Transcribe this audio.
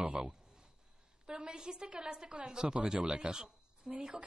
Co powiedział lekarz?